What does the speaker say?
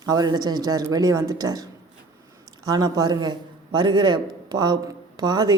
அவர் என்ன செஞ்சிட்டார்? வெளியே வந்துட்டார். ஆனால் பாருங்கள், வருகிற பாதை.